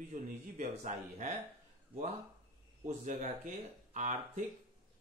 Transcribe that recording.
जो निजी व्यवसायी है वह उस जगह के आर्थिक।